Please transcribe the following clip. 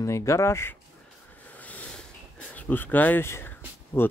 Гараж. Спускаюсь. Вот.